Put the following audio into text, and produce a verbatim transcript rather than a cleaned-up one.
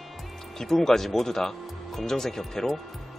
뒷부분까지 모두 다 검정색 형태로.